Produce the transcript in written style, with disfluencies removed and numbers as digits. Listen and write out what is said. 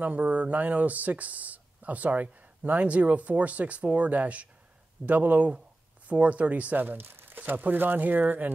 Number 90464-00437. So I put it on here and